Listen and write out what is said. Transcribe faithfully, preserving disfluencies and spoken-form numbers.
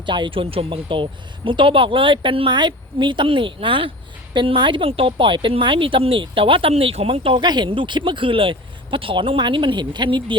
ใจชวนชมบางโตบางโตบอกเลยเป็นไม้มีตำหนินะ เป็นไม้ที่บางโตปล่อยเป็นไม้มีตำหนิ แต่ว่าตำหนิของบางโตก็เห็นดูคลิปเมื่อคืนเลยพอถอนออกมานี่มันเห็นแค่นิดเดียว